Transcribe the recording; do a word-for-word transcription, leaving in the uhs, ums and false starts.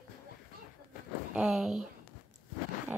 A.